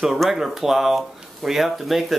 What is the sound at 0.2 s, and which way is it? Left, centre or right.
Speech, centre.